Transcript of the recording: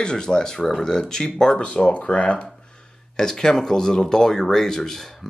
Razors last forever. The cheap Barbasol crap has chemicals that'll dull your razors.